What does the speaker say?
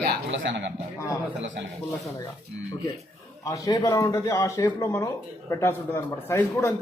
పుల్ల శనగ అంటారు. పుల్ల శనగ. పుల్ల శనగ. ఓకే, ఆ షేప్ ఎలా ఉంటుంది, ఆ షేప్ లో మనం పెట్టాల్సి ఉంటుంది అనమాట. సైజ్ కూడా అంతే.